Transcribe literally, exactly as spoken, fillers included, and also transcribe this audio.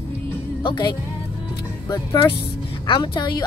Okay. But first, I'm gonna tell you.